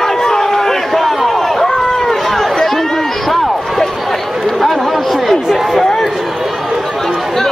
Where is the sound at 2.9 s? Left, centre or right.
Centre.